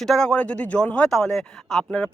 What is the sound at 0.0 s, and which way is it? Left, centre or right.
Speech, centre.